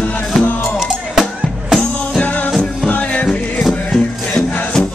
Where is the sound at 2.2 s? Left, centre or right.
Left.